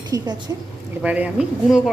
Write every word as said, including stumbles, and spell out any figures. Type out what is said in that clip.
ঠিক আছে, এবারে আমি গুঁড়ো।